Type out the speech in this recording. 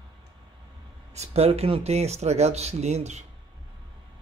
Espero que não tenha estragado o cilindro.